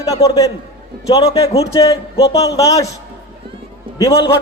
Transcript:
করবেন। চড়কে ঘুরছে গোপাল দাস, বিমল।